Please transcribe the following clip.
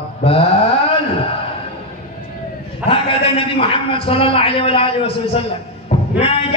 Rabbal. Hakadha Nabi Muhammad sallallahu alaihi wasallam. Ngajak.